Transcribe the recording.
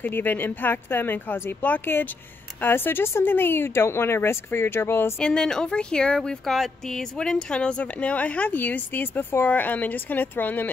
Could even impact them and cause a blockage. So just something that you don't want to risk for your gerbils. And then over here, we've got these wooden tunnels. Now I have used these before and just kind of thrown them